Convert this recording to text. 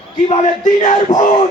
কিভাবে দিনের ভোট।